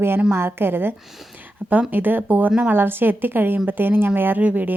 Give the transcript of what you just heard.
ചെയ്യാനും മറക്കരുത്. അപ്പം ഇത് പൂർണ്ണ വളർച്ച എത്തിക്കഴിയുമ്പോഴത്തേനും ഞാൻ വേറൊരു വീഡിയോ.